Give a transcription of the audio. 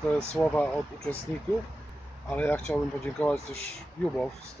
Te słowa od uczestników, ale ja chciałbym podziękować też Jubow z